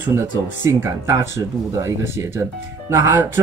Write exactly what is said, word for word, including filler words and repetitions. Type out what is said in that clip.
纯的走性感大尺度的一个写真。那它这。